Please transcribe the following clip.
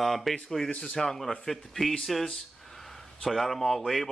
Basically, this is how I'm going to fit the pieces. So I got them all labeled.